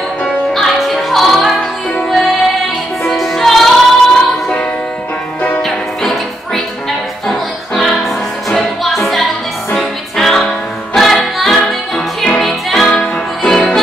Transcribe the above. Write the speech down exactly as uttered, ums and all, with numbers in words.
I can hardly wait to show you every fake and freak, every fool and clown since the Chippewa settled this stupid town. Let 'em laugh, they won't keep me down. With you.